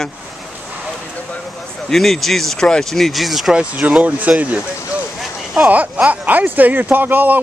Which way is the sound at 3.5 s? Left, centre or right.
Centre.